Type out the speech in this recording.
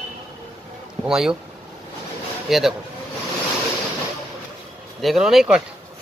घुमाइयो, ये देखो, देख रहे हो ना ये कट।